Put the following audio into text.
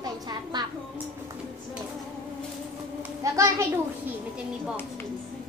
เป็นชาร์จปรับ แล้วก็ให้ดูขีดมันจะมีบอกขีด